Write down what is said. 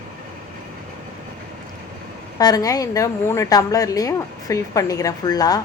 பாருங்கள், இந்த 3 டம்ளர்லேயும் ஃபில் பண்ணிக்கிறேன் ஃபுல்லாக.